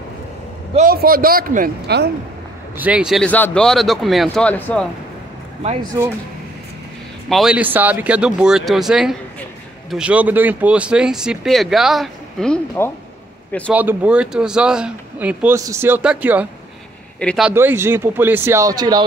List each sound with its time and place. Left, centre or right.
0.7 s a man's voice: right
2.8 s speech: centre
5.6 s speech: right
7.2 s speech: centre
13.7 s speech: centre